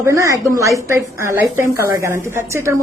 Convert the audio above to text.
হবে না, একদম life time colour guarantee থাকছে এটার।